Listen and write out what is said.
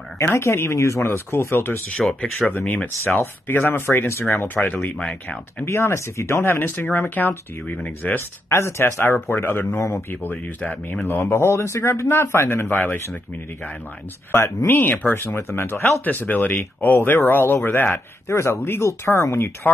And I can't even use one of those cool filters to show a picture of the meme itself because I'm afraid Instagram will try to delete my account. And be honest, if you don't have an Instagram account, do you even exist? As a test, I reported other normal people that used @meme, and lo and behold, Instagram did not find them in violation of the community guidelines. But me, a person with a mental health disability, oh, they were all over that. There is a legal term when you target